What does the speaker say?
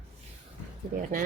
เดี๋ยวนะ